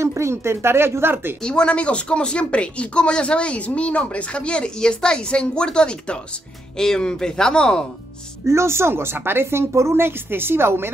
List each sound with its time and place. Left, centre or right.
0.0 s speech: right
1.4 s speech: centre
8.5 s speech: right